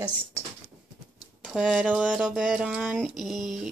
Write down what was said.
Just put a little bit on each.